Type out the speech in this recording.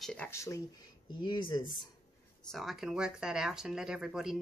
It actually uses. So I can work that out and let everybody